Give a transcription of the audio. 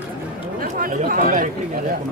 Jag kan verkligen.